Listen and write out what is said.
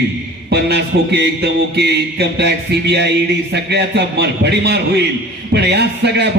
50 खोके एकदम okay, income tax, CBI, ED सगळ्याचा भडीमार होईल. पण या सगळ्या.